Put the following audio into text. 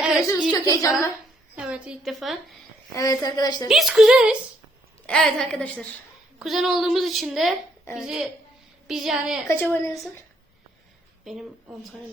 ilk Arkadaşlar çok defa. heyecanlı. Evet, ilk defa. Evet arkadaşlar. Biz kuzeniz. Evet arkadaşlar. Kuzen olduğumuz için de biz yani Kaç aboneniz var? Benim 10 tane.